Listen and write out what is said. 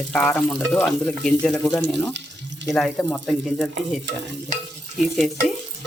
కారం ఉండదు. అందులో గింజలు కూడా నేను ఇలా అయితే మొత్తం గింజలు తీసేసానండి. తీసేసి.